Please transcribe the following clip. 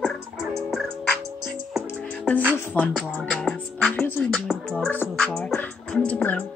This is a fun vlog, guys. I hope you guys enjoyed the vlog so far. Comment down below.